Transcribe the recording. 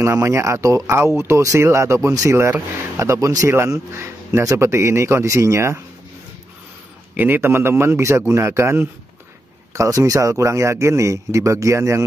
Namanya atau auto seal ataupun sealer ataupun sealant. Nah, seperti ini kondisinya. Ini teman-teman bisa gunakan kalau semisal kurang yakin nih di bagian yang